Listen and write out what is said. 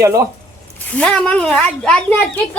લો. ના મામા, આજને આજ.